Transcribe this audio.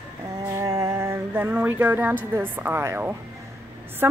And then we go down to this aisle. Some